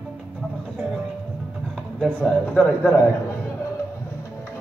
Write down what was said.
इधर से आया, इधर इधर आया।